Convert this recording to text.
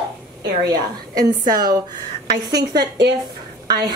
area. And so I think that if I